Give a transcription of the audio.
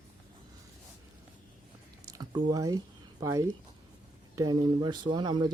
Two i pi tan inverse one। আমরা।